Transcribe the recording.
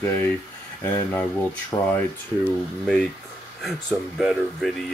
Day, and I will try to make some better videos.